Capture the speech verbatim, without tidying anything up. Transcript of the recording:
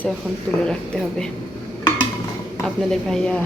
এখন তুলে রাখতে হবে। আপনাদের ভাইয়া।